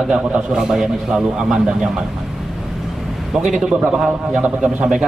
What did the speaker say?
Kota Surabaya ini selalu aman dan nyaman. Mungkin itu beberapa hal yang dapat kami sampaikan.